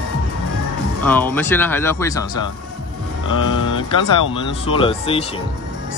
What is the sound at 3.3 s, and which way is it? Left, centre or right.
Speech, left.